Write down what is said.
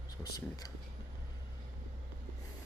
좋습니다.